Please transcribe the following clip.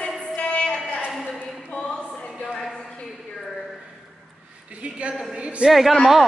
Stay at the end of the weave poles and go execute your... Did he get the weaves? Yeah, he got them all.